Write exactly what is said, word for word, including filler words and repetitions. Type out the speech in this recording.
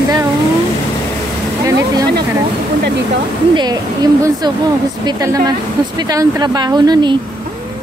Ganda, oh. Ganito yung Anak mo, pupunta dito? Hindi, yung bunso ko, hospital naman. Hospital ang trabaho nun eh.